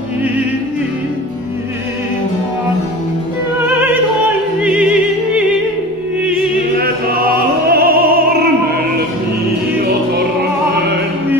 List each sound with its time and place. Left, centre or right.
4.6 s music: centre
7.7 s music: right